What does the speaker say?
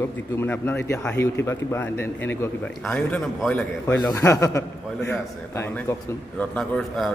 যিটো মানে আপোনাৰ এতিয়া হাঁহি উঠি বা কিবা এনেকুৱা কিবা? হাঁহি উঠে ন, ভয় লাগে। ভয় লগা। ভয় লগা আছে। তাৰমানে কওকচোন। ৰত্নাকৰ।